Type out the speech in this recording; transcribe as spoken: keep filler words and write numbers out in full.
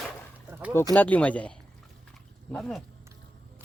कोकणातली मजा आहे.